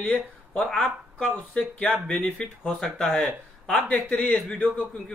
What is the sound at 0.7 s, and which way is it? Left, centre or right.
Speech, left.